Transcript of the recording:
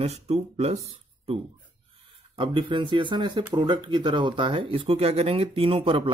-2 plus 2। अब differentiation ऐसे product की तरह होता है, इसको क्या करेंगे, तीनों पर अप्लाई।